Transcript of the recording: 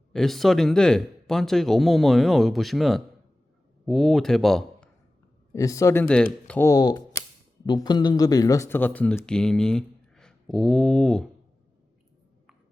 SR인데 반짝이가 어마어마해요. 여기 보시면 오, 대박. SR인데 더 높은 등급의 일러스트 같은 느낌이. 오.